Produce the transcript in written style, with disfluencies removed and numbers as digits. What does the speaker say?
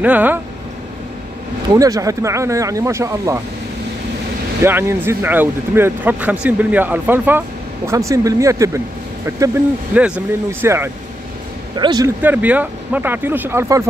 ونجحت معانا يعني ما شاء الله. يعني نزيد نعاود، تحط 50% الفلفه و50% تبن. التبن لازم لأنه يساعد عجل التربية، ما تعطيلوش الالفالفا.